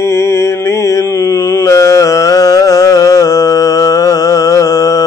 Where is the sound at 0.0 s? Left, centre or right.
Left.